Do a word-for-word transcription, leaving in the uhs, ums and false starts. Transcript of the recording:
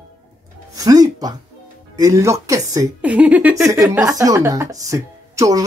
Flipa, enloquece, se emociona, se chorrea.